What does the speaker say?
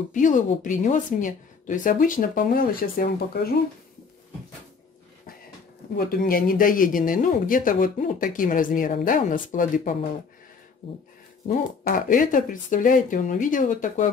Купил его, принес мне. То есть обычно помело, сейчас я вам покажу. Вот у меня недоеденный, ну, где-то вот, ну, таким размером, да, у нас плоды помело. Вот. Ну, а это, представляете, он увидел вот такой.